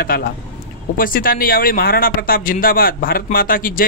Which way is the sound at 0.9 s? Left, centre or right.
Left.